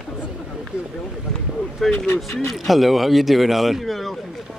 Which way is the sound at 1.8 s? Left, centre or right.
Centre.